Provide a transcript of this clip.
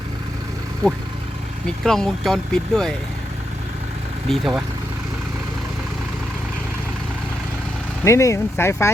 อุ้ย มีกล้องวงจรปิดด้วย ดีเถอะวะ นี่นี่มันสายไฟ